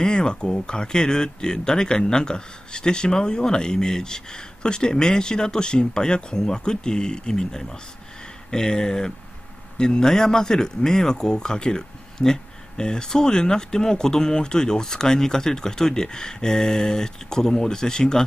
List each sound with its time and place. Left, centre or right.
0.0 s speech: centre